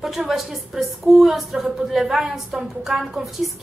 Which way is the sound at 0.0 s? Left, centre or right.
Centre.